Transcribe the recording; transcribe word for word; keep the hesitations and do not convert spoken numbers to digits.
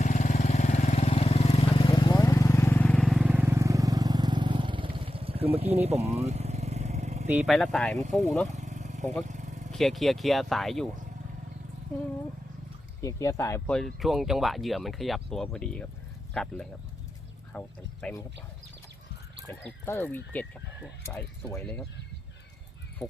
เรียบร้อย คือเมื่อกี้นี้ผม ตีไปแล้วสายมันฟู่เนาะผมก็เคลียร์เคลียร์เคลียร์สายอยู่ เคลียร์เคลียร์สายพอช่วงจังหวะเหยื่อมันขยับตัวพอดีครับ กัดเลยครับ เข้าเต็มๆครับ เป็น Hunter วี เจ็ด ครับสายสวยเลยครับ